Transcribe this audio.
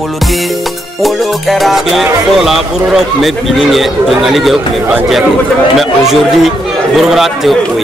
Woloden wolo kɛra. Parce que fɔlɔ la, borobaraw tun bɛ binni kɛ, binkanni kɛ, u tun bɛ bandiya kɛ, mais aujourd'hui borobara tɛ o ye.